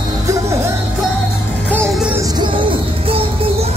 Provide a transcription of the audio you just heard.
Give a hand back for this crew, number one.